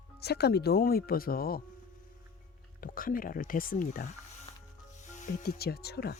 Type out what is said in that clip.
색감이 너무 이뻐서 또 카메라를 댔습니다. 레티치아 철화.